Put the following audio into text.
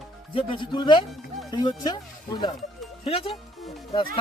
যে বেশি তুলবে সেই হচ্ছে উইনার, ঠিক আছে? ব্যাস।